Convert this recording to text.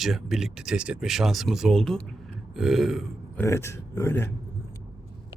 Birlikte test etme şansımız oldu. Evet, öyle.